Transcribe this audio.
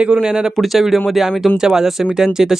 करून येणाऱ्या पुढच्या व्हिडिओमध्ये आम्ही तुमच्या बाजार समित्यांचे.